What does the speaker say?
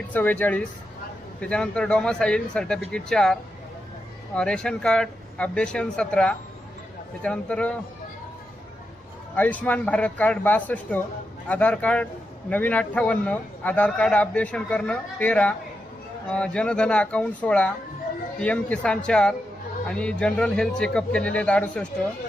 44, त्याच्यानंतर domicile certificate 4, ration card updation 17, त्याच्यानंतर Ayushman Bharat card 62, आधार card नवीन 58, आधार card updation करणं 13, जनधन अकाउंट 16, PM किसान 4 आणि general health checkup केलेले आहेत 68.